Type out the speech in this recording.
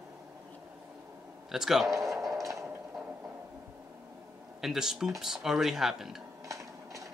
Let's go. And the spoops already happened.